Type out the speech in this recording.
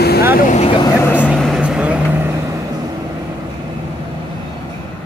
I don't think I've ever seen this, bro.